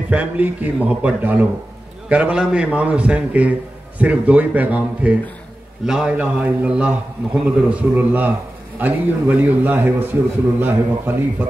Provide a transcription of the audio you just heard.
Family की मोहब्बत डालो। करबला में इमाम हुसैन के सिर्फ दो ही पैगाम थे, ला इलाहा इल्लल्लाह मोहम्मद रसूलुल्लाह, अली वलीउल्लाह वसी रसूलुल्लाह व खलीफत।